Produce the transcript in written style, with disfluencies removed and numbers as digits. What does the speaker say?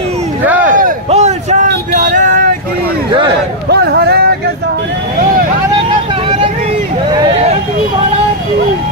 जय। बोल श्याम प्यारे की जय। बोल हरे के सहारे, हरे के सहारे की जय। महाराज की।